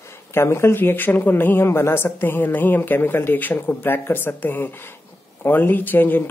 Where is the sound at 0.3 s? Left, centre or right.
Left.